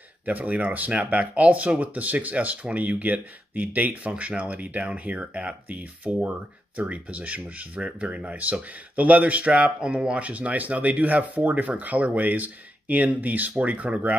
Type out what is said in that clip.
Definitely not a snapback. Also with the 6S20, you get the date functionality down here at the 4:30 position, which is very, very nice. So the leather strap on the watch is nice. Now they do have four different colorways in the Sporty Chronographe.